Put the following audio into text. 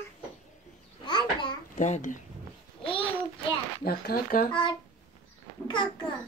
Dada. Dada. Inja. Na kaka. Kaka.